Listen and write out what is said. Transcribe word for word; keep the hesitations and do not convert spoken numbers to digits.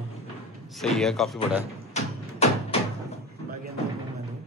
सही है, काफ़ी बड़ा है। बाकी अंदर।